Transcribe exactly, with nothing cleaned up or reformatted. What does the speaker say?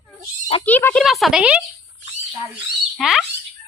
কি পাখির বাচ্চা দেখি? হ্যাঁ।